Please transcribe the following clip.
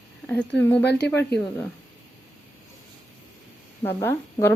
আচ্ছা, তুমি মোবাইল টেপার কি বলো বাবা? গরম।